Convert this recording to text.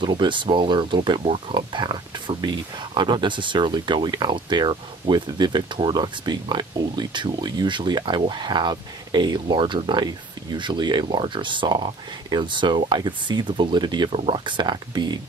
Little bit smaller, a little bit more compact for me. I'm not necessarily going out there with the Victorinox being my only tool. Usually I will have a larger knife, usually a larger saw, and so I could see the validity of a rucksack being